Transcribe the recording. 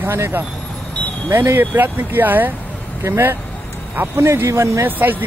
दिखाने का। मैंने ये प्रयत्न किया है कि मैं अपने जीवन में सच।